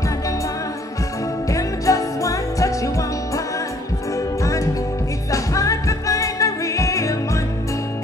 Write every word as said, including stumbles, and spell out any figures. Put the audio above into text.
Them just want touch you one part, and it's a hard to find a real man.